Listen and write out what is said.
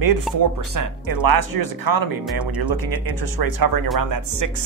Mid 4%. In last year's economy, man, when you're looking at interest rates hovering around that 6,